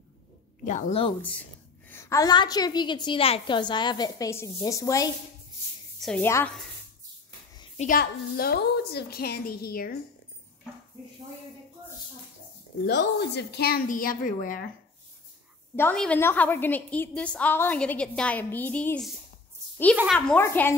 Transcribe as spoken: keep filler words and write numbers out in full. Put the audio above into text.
Got loads. I'm not sure if you can see that because I have it facing this way. So yeah. We got loads of candy here. Loads of candy everywhere. Don't even know how we're gonna eat this all. I'm gonna get diabetes. We even have more candy.